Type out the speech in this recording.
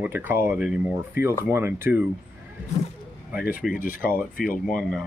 What to call it anymore. Fields 1 and 2. I guess we could just call it Field 1 now.